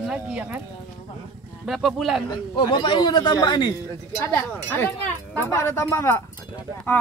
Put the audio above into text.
Lagi ya kan? Berapa bulan? Oh, bapak ini ada tambak ini. Ada nggak? Bapak ada tambak nggak?